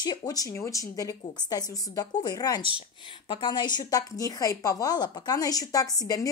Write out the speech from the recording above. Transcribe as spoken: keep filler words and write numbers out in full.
Очень и очень далеко. Кстати, у Судаковой раньше, пока она еще так не хайповала, пока она еще так себя